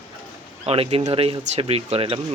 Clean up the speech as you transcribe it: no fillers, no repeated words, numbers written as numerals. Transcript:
অনেকদিন ধরেই হচ্ছে ব্রিড করাইলাম।